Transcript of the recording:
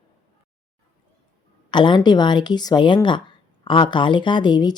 అలాంటి వారికి స్వయంగా ఆ కాళికాదేవి.